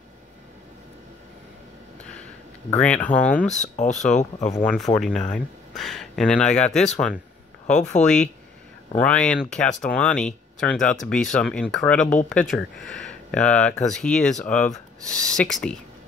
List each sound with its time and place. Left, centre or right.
2.7 s speech: centre
3.7 s speech: left
4.6 s speech: centre